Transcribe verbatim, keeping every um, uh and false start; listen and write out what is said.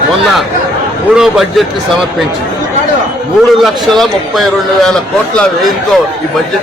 మొన్న మూడో బడ్జెట్ ని సమర్పించింది. మూడు లక్షల ముప్పై రెండు వేల కోట్ల వ్యయంతో ఈ బడ్జెట్.